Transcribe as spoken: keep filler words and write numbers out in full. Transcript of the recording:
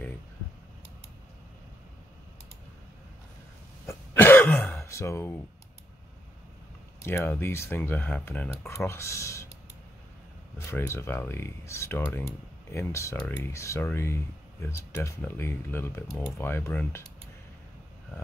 So, yeah, these things are happening across the Fraser Valley, starting in Surrey. Surrey is definitely a little bit more vibrant.